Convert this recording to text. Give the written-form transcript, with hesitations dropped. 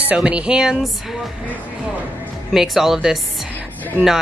So many hands makes all of this not